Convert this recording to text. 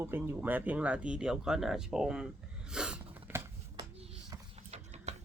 เป็นอยู่แม้เพียงราตรีเดียวก็น่าชม